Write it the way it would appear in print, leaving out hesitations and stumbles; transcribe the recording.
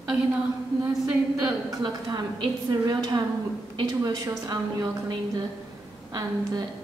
Okay, now let's see the clock time. It's real time. It will show on your calendar, and.